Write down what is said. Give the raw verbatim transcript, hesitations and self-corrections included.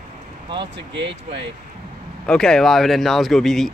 Harton Gateway. Okay, arriving in now is going to be the